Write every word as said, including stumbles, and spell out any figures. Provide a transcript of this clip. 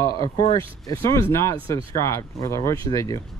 Uh, of course, if someone's not subscribed, what should they do?